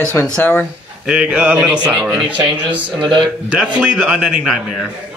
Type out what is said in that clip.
This went sour? A little sour. Any changes in the deck? Definitely the Unending Nightmare.